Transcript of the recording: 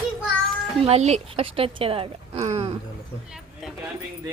మళ్ళీ ఫస్ట్ వచ్చేదాకా. క్యాంపింగ్.